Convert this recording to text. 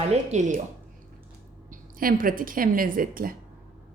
Hale geliyor. Hem pratik hem lezzetli.